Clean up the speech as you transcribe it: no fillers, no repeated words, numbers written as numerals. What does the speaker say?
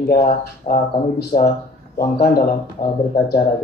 Sehingga kami bisa tuangkan dalam berita acara.